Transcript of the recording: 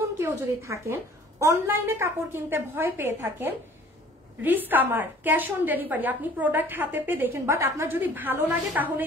কেউ যদি থাকেন, অনলাইনে কাপড় কিনতে ভয় পেয়ে থাকেন, রিস্ক আমার, cash on delivery, আপনি প্রোডাক্ট হাতে পেয়ে দেখেন, বাট আপনার যদি ভালো লাগে তাহলে।